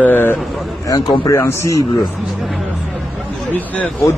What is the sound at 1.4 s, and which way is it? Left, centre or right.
Speech, left.